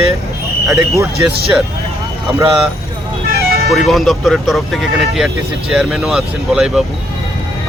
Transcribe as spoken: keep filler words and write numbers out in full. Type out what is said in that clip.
At a good gesture আমরা পরিবহন দপ্তরের তরফ থেকে, এখানে টিআরটিসির চেয়ারম্যানও আছেন বলাইবাবু।